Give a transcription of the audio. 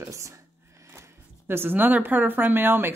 This is another part of Friend Mail. Make